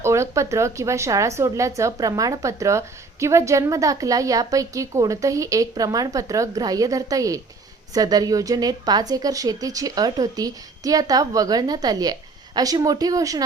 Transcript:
ओळखपत्र किंवा शाळा सोडल्याचं प्रमाणपत्र किंवा जन्मदाखला यापैकी कोणतंही एक प्रमाणपत्र ग्राह्य धरता येईल. सदर योजनेत 5 एकर शेतीची अट होती, ती आता वगळण्यात आली आहे, अशी मोठी घोषणा.